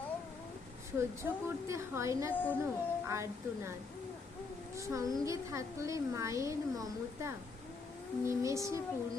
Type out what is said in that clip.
সহ্য করতে হয় না কোনো আর্তনাদ। সঙ্গে থাকলে মায়ের মমতা নিমেষে পূর্ণ।